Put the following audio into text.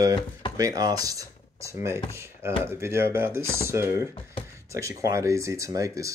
I've been asked to make a video about this, so it's actually quite easy to make this.